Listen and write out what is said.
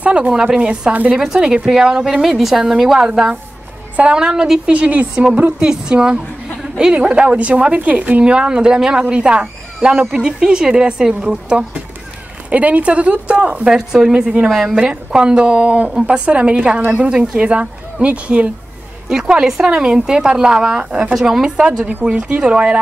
Quest'anno con una premessa, delle persone che pregavano per me dicendomi: guarda, sarà un anno difficilissimo, bruttissimo. E io li guardavo e dicevo: ma perché il mio anno della mia maturità, l'anno più difficile, deve essere brutto? Ed è iniziato tutto verso il mese di novembre, quando un pastore americano è venuto in chiesa, Nick Hill, il quale stranamente faceva un messaggio di cui il titolo era